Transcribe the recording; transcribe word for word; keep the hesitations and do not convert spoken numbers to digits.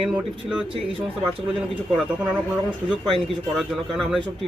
Main motive ছিল হচ্ছে এই সমস্ত বাচ্চাগুলোর জন্য কিছু করা। তখন আমরা কোনো রকম সুযোগ পাইনি কিছু করার জন্য, কারণ আমরা এইসব।